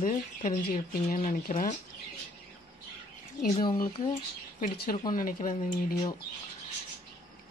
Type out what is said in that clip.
தெரிஞ்சிருப்பீங்கன்னு நினைக்கிறேன். இது உங்களுக்கு பிடிச்சிருக்கும்னு நினைக்கிறேன் இந்த வீடியோ.